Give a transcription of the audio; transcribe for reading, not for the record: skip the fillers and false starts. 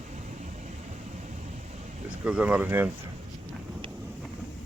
Wszystko zamarznięte.